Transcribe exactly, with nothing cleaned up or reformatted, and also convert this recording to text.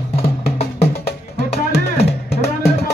तो ताली।